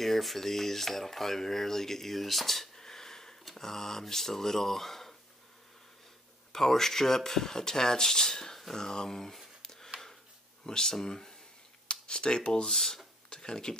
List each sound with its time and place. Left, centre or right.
0.0 s speech: centre
6.5 s speech: centre
9.6 s a sound: centre
10.6 s speech: centre
11.9 s speech: left